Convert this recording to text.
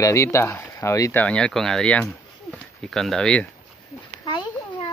Gradita, ahorita a bañar con Adrián y con David. Ahí, señor.